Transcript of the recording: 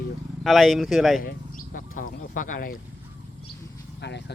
อะไรมันคืออะไร ฟักทองเอาฟักอะไร อะไรเขา